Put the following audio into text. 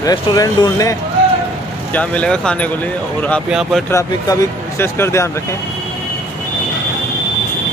Restaurant ढूंढने क्या मिलेगा खाने के लिए। और आप यहाँ पर ट्रैफिक का भी विशेषकर ध्यान रखें।